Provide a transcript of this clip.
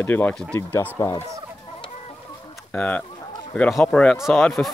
I do like to dig dust baths. We've got a hopper outside for